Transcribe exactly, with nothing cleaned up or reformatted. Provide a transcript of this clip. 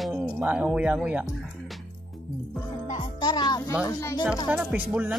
Manguya-nguya. Tara. Ma- Sarap sana, fishball na.